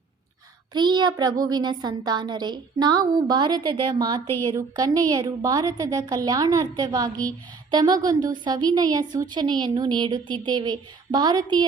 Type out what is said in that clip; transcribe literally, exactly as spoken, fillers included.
ಪ್ರಿಯ ಪ್ರಭುವಿನ ಸಂತಾನರೇ, ನಾವು ಭಾರತದ ಮಾತೆಯರು, ಕನ್ಯೆಯರು ಭಾರತದ ಕಲ್ಯಾಣಾರ್ಥವಾಗಿ ತಮಗೊಂದು ಸವಿನಯ ಸೂಚನೆಯನ್ನು ನೀಡುತ್ತಿದ್ದೇವೆ. ಭಾರತೀಯ.